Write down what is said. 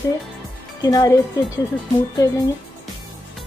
से किनारे इसके अच्छे से स्मूथ कर लेंगे।